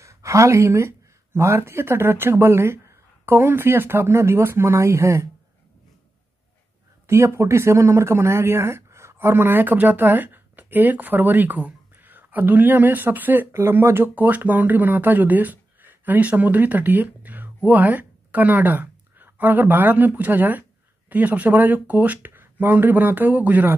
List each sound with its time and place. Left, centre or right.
0.0 s speech: right
7.1 s speech: right
13.5 s speech: right